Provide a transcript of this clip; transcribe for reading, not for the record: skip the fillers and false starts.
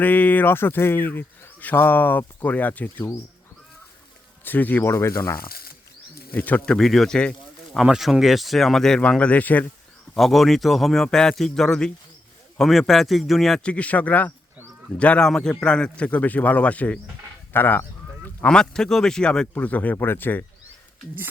অসথের সব করে আছে চুপ। স্মৃতি বড় বেদনা। এই ছোট্ট ভিডিওতে আমার সঙ্গে এসছে আমাদের বাংলাদেশের অগণিত হোমিওপ্যাথিক দরদি, হোমিওপ্যাথিক দুনিয়ার চিকিৎসকরা, যারা আমাকে প্রাণের থেকেও বেশি ভালোবাসে, তারা আমার থেকেও বেশি আবেগপ্লুত হয়ে পড়েছে।